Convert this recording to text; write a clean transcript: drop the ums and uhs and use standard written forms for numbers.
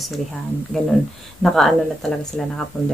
Groceryhan. Ganun. Nakaano na talaga sila, nakapundar.